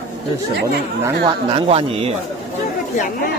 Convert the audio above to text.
这是什么东西？南瓜泥。这个甜吗？